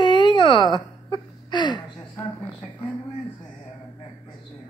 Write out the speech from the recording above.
Você sabe que isso aqui é doença, esse.